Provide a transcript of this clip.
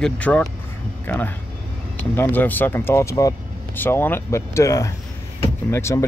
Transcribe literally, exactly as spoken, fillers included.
Good truck. Kinda sometimes I have second thoughts about selling it, but uh, can make somebody.